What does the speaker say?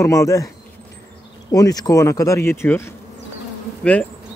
Normalde 13 kovana kadar yetiyor. Ve